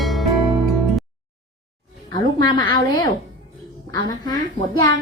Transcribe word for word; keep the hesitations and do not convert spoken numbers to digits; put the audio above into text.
เอาลูกมามาเอาเร็ว เอานะคะ หมดยัง